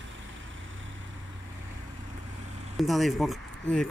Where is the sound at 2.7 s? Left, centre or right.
Centre.